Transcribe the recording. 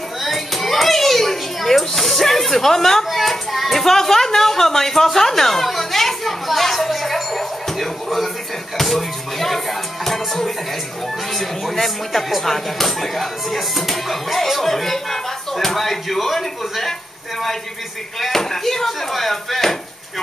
Meu Jesus, Romão. E vovó não, Romão, e vovó não. Eu vou pagar Sonho de mãe impecável. A cada R$ 50 em compras, você concorre Menina, é muita porrada. Polegadas e é 5 carrões pra sua mãe. Você vai de ônibus, é? Você vai de bicicleta? Você vai a pé?